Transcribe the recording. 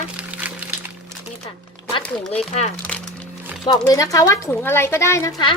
นี่ค่ะ มัดถุงเลยค่ะ บอกเลยนะคะว่าถุงอะไรก็ได้นะคะ